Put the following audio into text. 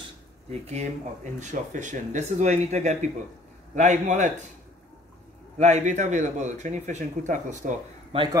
The game of inshore fishing. This is where you need to get people. Live mullet. Live bait available. Trini Fishing Crew Tackle Store. My